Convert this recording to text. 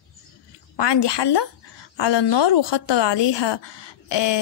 وعندي حلة على النار وخطر عليها.